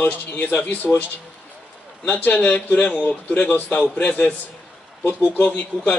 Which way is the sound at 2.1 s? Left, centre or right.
Left.